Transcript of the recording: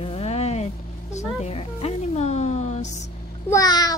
Good. So they are animals. Wow.